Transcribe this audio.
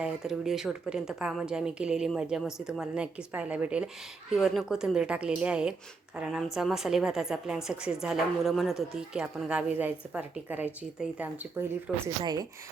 आहे. तर व्हिडिओ शेवटपर्यंत पहा, म्हणजे आम्ही केलेली मजा मस्ती तुम्हाला नक्कीच पाहायला भेटेल. ही वरनं कोथिंबीर टाकलेली आहे, कारण आमचा मसाले भाताचा प्लॅन सक्सेस झाला. मुलं म्हणत होती की आपण गावी जायचं, पार्टी करायची. तर इथं आमची पहिली प्रोसेस आहे.